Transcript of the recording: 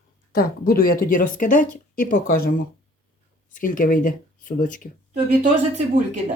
Так, буду я тоді розкидати і покажемо, скільки вийде судочків. Тобі теж цибульки дати?